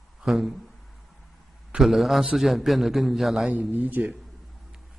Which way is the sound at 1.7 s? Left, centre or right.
Centre.